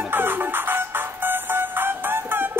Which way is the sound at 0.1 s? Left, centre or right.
Right.